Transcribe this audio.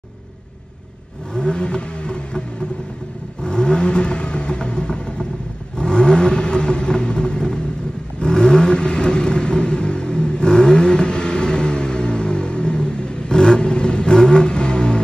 (no speech)